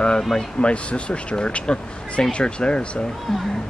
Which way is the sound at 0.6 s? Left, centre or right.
Left.